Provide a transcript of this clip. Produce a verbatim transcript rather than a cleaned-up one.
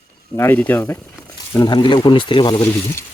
নাড়ি দিতে হবে, মানে ধানগুলো উপর নিচ থেকে ভালো করে ভিজে।